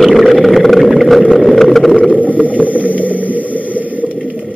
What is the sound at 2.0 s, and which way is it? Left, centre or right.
Vehicle, left.